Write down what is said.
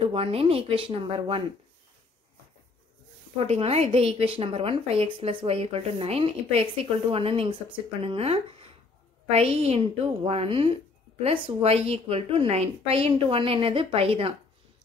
1 in equation number 1 போட்டிங்கன்னா இது equation number 1, 5x plus y equal to 9. இப்போ X equal to 1 நீங்கள் substitute பண்ணுங்கள். Pi into 1 plus y equal to 9. Pi into 1 என்னது? By தான்.